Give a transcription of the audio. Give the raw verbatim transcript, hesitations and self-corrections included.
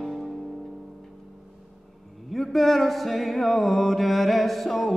You better say your daddy's soul.